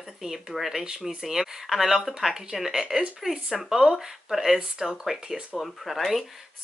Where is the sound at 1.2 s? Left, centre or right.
Centre.